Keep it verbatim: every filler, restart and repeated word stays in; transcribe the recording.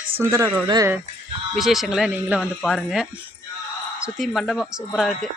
சுந்தரரோட விசேஷங்களை நீங்களும் வந்து பாருங்கள். சுற்றி மண்டபம் சூப்பராக இருக்குது.